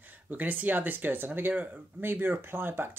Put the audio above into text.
We're going to see how this goes. I'm going to get maybe a reply back.